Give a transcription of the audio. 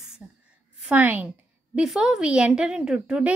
Fine. Before we enter into